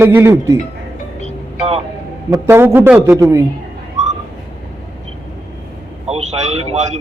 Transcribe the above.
गेली होती. हा. मग तेव्हा कुठं होते तुम्ही? अहो साहेब, माझी.